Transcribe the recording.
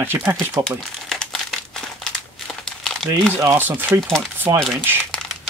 Actually packaged properly. These are some 3.5 inch